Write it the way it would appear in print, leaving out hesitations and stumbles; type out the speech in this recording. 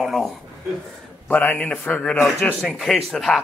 Don't know. But I need to figure it out just in case it happens.